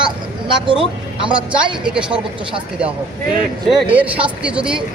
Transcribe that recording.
না করুক, আমরা চাই একে সর্বোচ্চ শাস্তি দেওয়া হোক। এর শাস্তি যদি